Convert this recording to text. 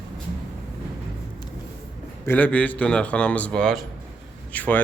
Belə bir dönərxanamız var. Kifayət.